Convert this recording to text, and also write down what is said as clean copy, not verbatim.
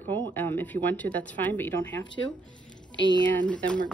If you want to, that's fine, but you don't have to. And then we're